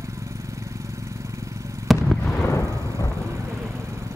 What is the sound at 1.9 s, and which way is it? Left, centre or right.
Fireworks, centre.